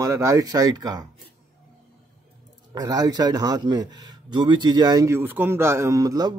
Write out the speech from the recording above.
हमारा right side का, right side हाथ में जो भी चीज़ें आएंगी उसको हम मतलब।